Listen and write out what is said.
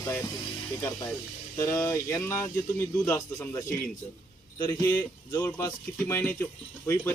हे करतायत. तर यांना जे तुम्ही दूध असतं समजा शेळींचं, तर हे जवळपास किती महिन्याचे होईपर्यंत?